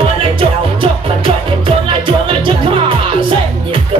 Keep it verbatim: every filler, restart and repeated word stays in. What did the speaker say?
Lại chụp chụp chụp chụp lại chụp lại chụp, come on, say.